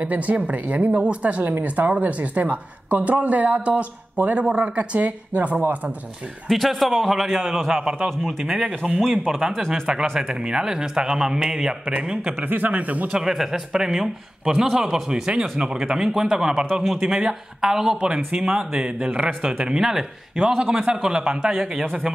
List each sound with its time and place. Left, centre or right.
0.0 s speech: right
6.5 s a man's voice: centre
8.6 s a man's voice: right
10.4 s speech: centre
12.3 s speech: right
13.1 s a man's voice: centre
18.9 s a man's voice: right
19.6 s speech: centre
20.3 s a man's voice: right